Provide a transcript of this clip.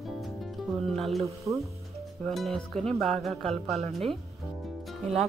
Spoon నల్లుప్పు ఇవన్నీ వేసుకొని బాగా కలపాలండి. ఇలా.